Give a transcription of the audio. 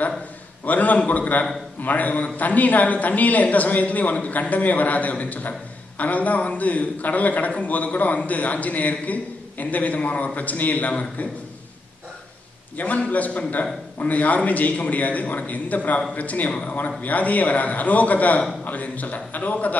வருணன் கொடுக்குறார். மழை தண்ணியில எந்த சமயத்துலையும் உனக்கு கண்டமே வராது அப்படின்னு சொல்றார். அதனால தான் வந்து கடலை கடக்கும் போது கூட வந்து ஆஞ்சநேயருக்கு எந்த விதமான ஒரு பிரச்சனையும் இல்லாமல் இருக்கு. யமன் பிளஸ் பண்றார், உன்னை யாருமே ஜெயிக்க முடியாது, உனக்கு எந்த பிரச்சனையும் உனக்கு வியாதியே வராது, அரோகதா அப்படின்னு சொல்றார். அரோகதா.